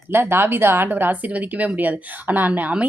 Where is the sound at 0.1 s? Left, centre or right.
Right.